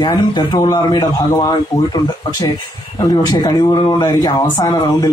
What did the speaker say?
ഞാനും ടെറിട്ടോറിയൽ ആർമിയുടെ ഭാഗമായി പോയിട്ടുണ്ട്. പക്ഷേ ഒരുപക്ഷെ കഴിവുകൾ കൊണ്ടായിരിക്കാം അവസാന റൗണ്ടിൽ.